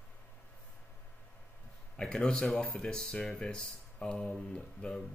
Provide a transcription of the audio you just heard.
I can also offer this service on the